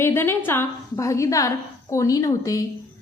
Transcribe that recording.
वेदनेचा भागीदार कोणी नव्हते.